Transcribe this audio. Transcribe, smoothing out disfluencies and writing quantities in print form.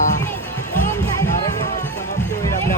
कार्यक्रमाची समाप्ती होईल आपल्या.